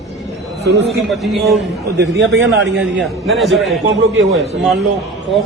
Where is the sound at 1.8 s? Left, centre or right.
Right.